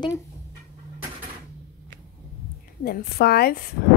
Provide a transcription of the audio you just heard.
Then 5.